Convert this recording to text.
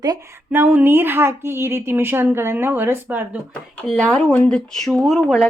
ನಾವು ನೀರು ಹಾಕಿ ಈ ರೀತಿ ಮಿಷನ್ಗಳನ್ನು ಒರೆಸ್ಬಾರ್ದು. ಎಲ್ಲರೂ ಒಂದು ಚೂರು ಒಳಗೆ.